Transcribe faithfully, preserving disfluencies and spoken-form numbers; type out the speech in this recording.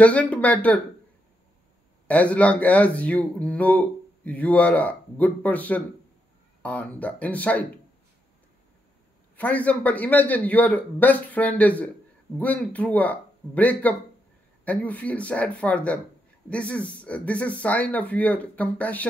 Doesn't matter as long as you know you are a good person on the inside. For example, imagine your best friend is going through a breakup and you feel sad for them. This is this is sign of your compassion.